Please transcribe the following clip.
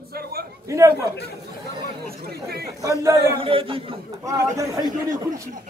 هنا هو. لا يا ولادي، غادي يحيدوا لي كلشي.